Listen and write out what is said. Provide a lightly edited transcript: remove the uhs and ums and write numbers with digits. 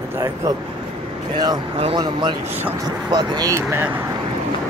Diet Coke. You know, I don't want the money, something to fucking eat, man.